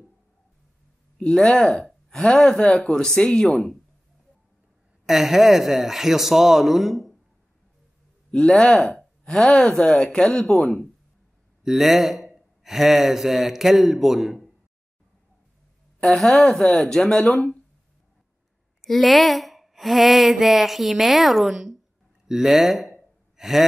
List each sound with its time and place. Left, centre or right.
1.2 s speech: centre
5.0 s speech: centre
8.3 s speech: centre
8.5 s speech: centre
8.9 s a sound: centre
9.4 s speech: centre
11.6 s speech: centre
16.0 s speech: centre
18.9 s speech: centre
23.3 s gasp: centre